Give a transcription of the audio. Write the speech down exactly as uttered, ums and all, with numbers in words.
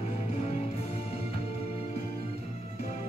(no speech)